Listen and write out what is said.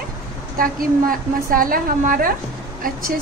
ताकि मसाला हमारा अच्छे।